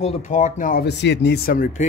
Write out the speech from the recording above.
Pulled apart now, obviously it needs some repair.